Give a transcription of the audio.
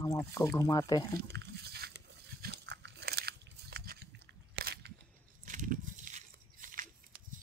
हम आपको घुमाते हैं।